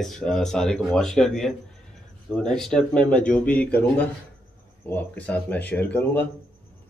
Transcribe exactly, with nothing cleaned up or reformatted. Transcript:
सारे को वॉश कर दिया। तो नेक्स्ट स्टेप में मैं जो भी करूँगा वो आपके साथ मैं शेयर करूँगा।